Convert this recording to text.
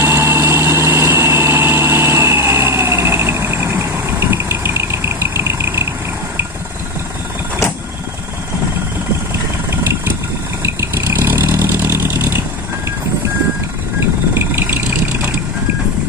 (no speech)